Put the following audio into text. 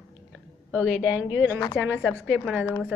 Okay, thank you. நம்ம சேனலை subscribe பண்ணாதவங்க.